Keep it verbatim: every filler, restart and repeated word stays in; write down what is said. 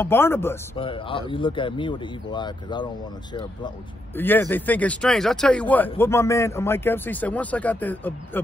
Barnabas. But I, you look at me with the evil eye because I don't want to share a blunt with you. Yeah, they think it's strange. I tell you what, what my man Mike Epps, he said, once I got the uh,